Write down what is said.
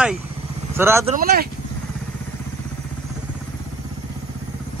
Ay, sarado naman eh.